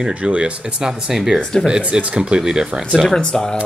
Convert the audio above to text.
Or Julius, it's not the same beer. It's different. It's completely different. It's a different style.